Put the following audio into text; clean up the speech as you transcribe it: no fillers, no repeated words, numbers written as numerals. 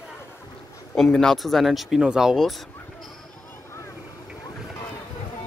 Um genau zu sein, ein Spinosaurus.